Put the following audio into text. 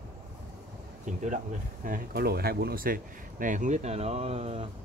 Chỉnh tự động rồi. Đấy, có lỗi 24 độ C. Này không biết là nó.